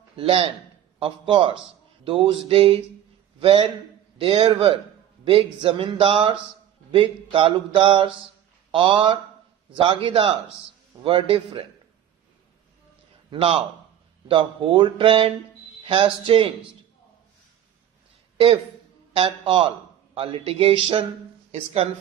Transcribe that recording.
Land. Of course, those days when there were big zamindars, big talukdars or jagidars were different. Now, the whole trend has changed. If at all a litigation is